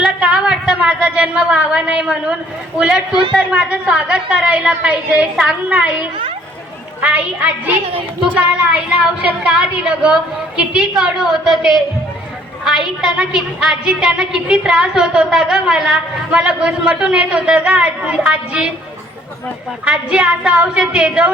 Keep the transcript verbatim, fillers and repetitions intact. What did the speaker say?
तुला का वाटतं माझा जन्म व्हावा नाही म्हणून? उलट तू तर माझं स्वागत करायला पाहिजे. सांग ना आई. आई, आजी, तू काल आईला औषध का दिलं ग? किती कडू होतं ते. आई त्यांना किती, आजी, त्यांना किती त्रास होत होता ग. मला मला घुसमटून येत होतं ग. आजी, आजी, आजी, असं औषध दे जाऊ.